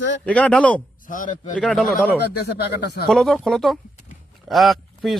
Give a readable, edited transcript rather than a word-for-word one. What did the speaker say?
এখানে ঢালো। স্যার, এখানে ঢালো, ঢালো। দেশে প্যাকেটটা স্যার। খোলো তো, খোলো তো। এক পিস।